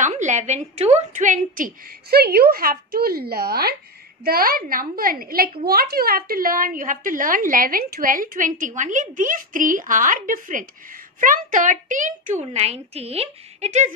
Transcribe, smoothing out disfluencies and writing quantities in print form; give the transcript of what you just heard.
From 11 to 20. So you have to learn the number, like what you have to learn, you have to learn 11, 12, 20. Only these three are different. From 13 to 19, it is